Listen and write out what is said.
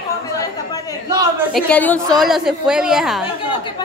Es que de un solo se fue, vieja.